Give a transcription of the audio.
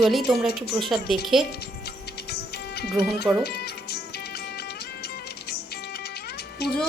তোমরা একটু প্রসাদ দেখে গ্রহণ করো। পুজো।